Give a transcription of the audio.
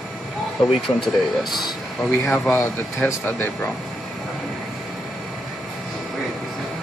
A week from today, yes. But we have the test that day, bro.